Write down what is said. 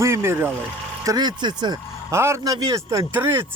Виміряли. 30 це гарна відстань, 30.